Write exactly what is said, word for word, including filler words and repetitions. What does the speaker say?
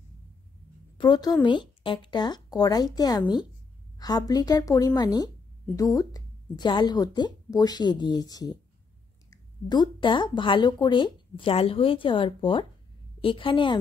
প্রথমে একটা কড়াইতে আমি হাফ লিটার পরিমাণে দুধ জাল হতে বসিয়ে দিয়েছি। দুধটা ভালো করে জাল হয়ে যাওয়ার পর এখানে আমি।